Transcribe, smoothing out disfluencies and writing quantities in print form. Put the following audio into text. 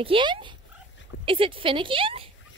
Finnegan? Is it Finnegan?